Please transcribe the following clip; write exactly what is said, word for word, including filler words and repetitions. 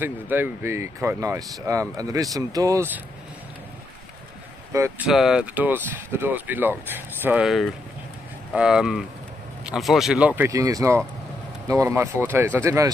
Think that they would be quite nice. Um, and there is some doors, but uh, the doors the doors be locked. So um, unfortunately, lock picking is not not one of my fortes. I did manage.